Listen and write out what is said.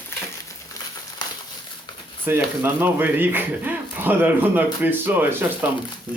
Це як на Новий рік подарунок прийшов. А що ж там?